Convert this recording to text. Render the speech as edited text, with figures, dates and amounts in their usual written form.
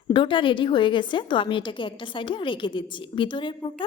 ডোটা রেডি হয়ে গেছে, তো আমি এটাকে একটা সাইডে রেখে দিচ্ছি। ভিতরের পুরটা